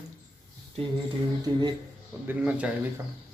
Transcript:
TV TV TV, और दिन में चाय भी खा।